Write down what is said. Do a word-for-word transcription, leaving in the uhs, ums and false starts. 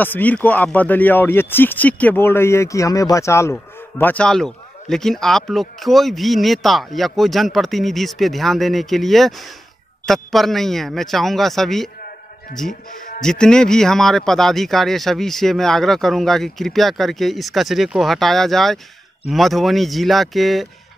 तस्वीर को आप बदलिए। और ये चीख चीख के बोल रही है कि हमें बचा लो, बचा लो, लेकिन आप लोग कोई भी नेता या कोई जनप्रतिनिधि इस पे ध्यान देने के लिए तत्पर नहीं है। मैं चाहूँगा सभी जी जितने भी हमारे पदाधिकारी हैं सभी से मैं आग्रह करूँगा कि कृपया करके इस कचरे को हटाया जाए। मधुबनी जिला के।